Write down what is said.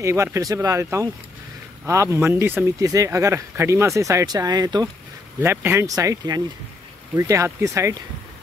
एक बार फिर से बता देता हूँ, आप मंडी समिति से अगर खटीमा से साइड से आए हैं तो left hand side यानी उल्टे हाथ की साइड।